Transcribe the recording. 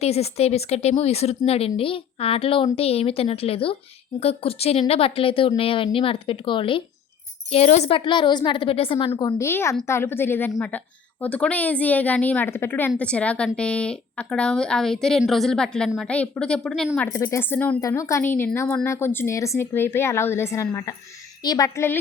తీసిస్తే biscuit ఏమో విసురుతున్నాడండి. ఆటలో ఉంటే ఏమీ తినట్లేదు. ఇంకా కుర్చీ నిండా బట్టలు అయితే ఉన్నాయి, అవన్నీ మడత పెట్టుకోవాలి. ఏ రోజు బట్టలు ఆ రోజు మడత పెట్టేసామనుకోండి అంత అలుపు తెలియదు అనమాట. ఉతకడం ఈజీయే కానీ మడత పెట్టడం ఎంత చిరాకంటే అక్కడ అవైతే 2 రోజుల బట్టలు అనమాట. ఎప్పటికెప్పుడు నేను మడత పెట్టేస్తూనే ఉంటాను. కానీ నిన్న మొన్న కొంచెం నీరసం ఎక్కువైపోయి అలా వదిలేసాను అనమాట. ఈ బట్టలు వెళ్ళి.